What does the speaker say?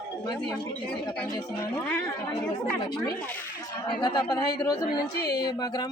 మాజీ ఎంపీటీసీగా పనిచేస్తున్నాను. నా పేరు వసంత లక్ష్మి. గత 15 రోజుల నుంచి మా గ్రామ.